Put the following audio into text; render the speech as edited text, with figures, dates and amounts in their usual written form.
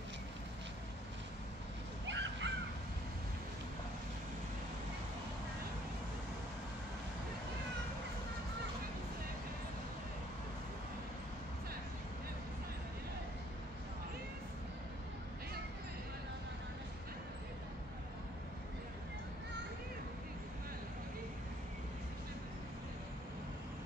(no speech)